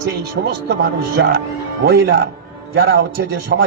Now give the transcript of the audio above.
এই সমস্ত মানুষ যারা মহিলা, যারা হচ্ছে যে সমাজ।